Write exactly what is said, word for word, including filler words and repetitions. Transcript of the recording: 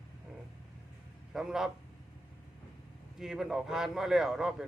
อืม สำหรับ ที่มันออกผ่านมาแล้วเนาะเป็น